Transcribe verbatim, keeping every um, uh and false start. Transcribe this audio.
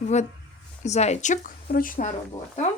Вот зайчик, ручна робота.